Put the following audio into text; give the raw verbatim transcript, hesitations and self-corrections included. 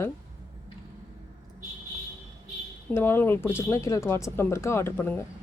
இந்த மாடல் உங்களுக்கு பிடிச்சிருக்குன்னா கீழே இருக்க வாட்ஸ்அப் நம்பருக்கு ஆர்டர் பண்ணுங்கள்.